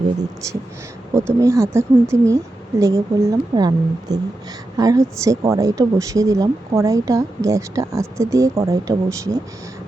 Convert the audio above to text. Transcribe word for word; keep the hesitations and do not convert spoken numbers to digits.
দিচ্ছি। প্রথমে হাতা খুন্তি নিয়ে লেগে পড়লাম রান্নাতে। আর হচ্ছে কড়াইটা বসিয়ে দিলাম। কড়াইটা গ্যাসটা আস্তে দিয়ে কড়াইটা বসিয়ে।